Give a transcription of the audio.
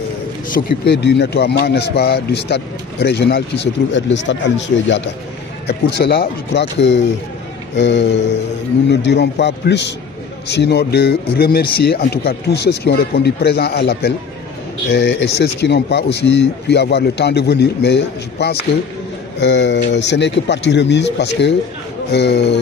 S'occuper du nettoiement, n'est-ce pas, du stade régional qui se trouve être le stade Aline Sitoé Diatta. Et pour cela, je crois que nous ne dirons pas plus, sinon de remercier en tout cas tous ceux qui ont répondu présents à l'appel et ceux qui n'ont pas aussi pu avoir le temps de venir. Mais je pense que ce n'est que partie remise parce que